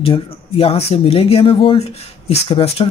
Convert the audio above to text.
यहाँ से मिलेंगे हमें वोल्ट इस कैपेसिटर।